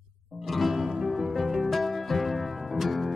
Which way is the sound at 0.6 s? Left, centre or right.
Centre.